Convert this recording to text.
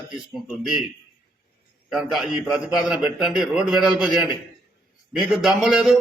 తీసుకుంటుంది. కనుక ఈ ప్రతిపాదన పెట్టండి, రోడ్డు వెడల్పు చేయండి. మీకు దమ్ము లేదు.